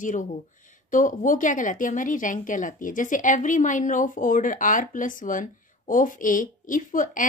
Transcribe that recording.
0 हो, तो वो क्या कहलाती है, हमारी रैंक कहलाती है। जैसे every minor of order r plus 1 of A if